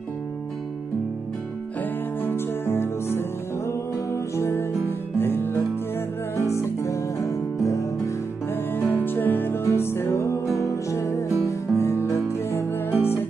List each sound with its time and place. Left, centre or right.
2.2 s music: left
8.7 s music: left